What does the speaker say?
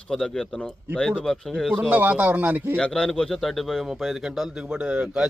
వేసుకోదగ్గ విత్తనం. రైతు పక్షంగా ఇప్పుడున్న వాతావరణానికి ఎకరానికి వచ్చి 35 క్వింటాలు దిగుబడి.